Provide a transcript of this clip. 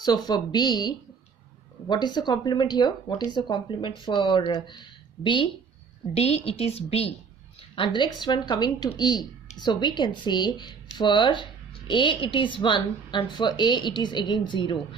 So for B, what is the complement here? What is the complement for B? D, it is B. And the next one coming to E. So we can say for A it is 1 and for A it is again 0.